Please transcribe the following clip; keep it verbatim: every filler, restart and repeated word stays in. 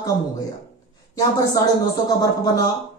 कम हो गया। यहाँ पर साढ़े नौ सौ का बर्फ बना।